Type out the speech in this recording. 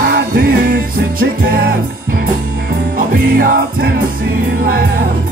Dixie chicken, I'll be your Tennessee lamb.